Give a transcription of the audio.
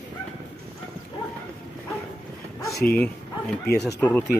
Si empiezas tu rutina.